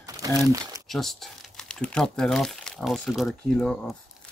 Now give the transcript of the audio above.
And just to top that off, I also got a kilo of